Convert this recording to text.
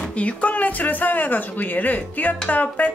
이 육각렌치를 사용해가지고 얘를 띄었다.